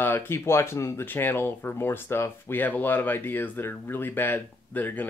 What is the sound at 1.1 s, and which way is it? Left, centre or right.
Speech, left.